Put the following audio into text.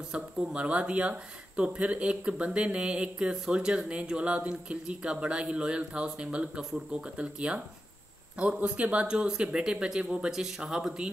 सबको मरवा दिया। तो फिर एक बंदे ने, एक सोल्जर ने जो अलाउद्दीन खिलजी का बड़ा ही लॉयल था, उसने मलिक काफूर को कत्ल किया। और उसके बाद जो उसके बेटे बचे वो बचे शहाबुद्दीन।